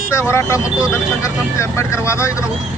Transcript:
ಹೋರಾಟ ಮತ್ತು ದಲಿತ ಸಂಘರ್ಷ ಸಮಿತಿ ಅಂಬೇಡ್ಕರ್ ವಾದ ಇದನ್ನು.